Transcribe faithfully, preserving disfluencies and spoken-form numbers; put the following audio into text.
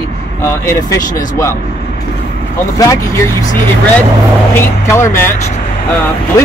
uh, and efficient as well. On the back of here, you see a red paint color matched uh,